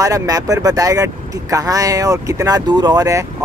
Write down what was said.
हमारा मैपर बताएगा कि कहाँ है और कितना दूर और है।